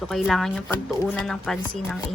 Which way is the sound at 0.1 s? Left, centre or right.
Centre.